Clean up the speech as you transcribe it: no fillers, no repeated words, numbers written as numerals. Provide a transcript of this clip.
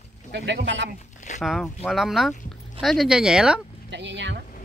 Đấy con 35. À, 35 đó. Đấy, chạy nhẹ lắm. Chạy nhẹ nhàng lắm.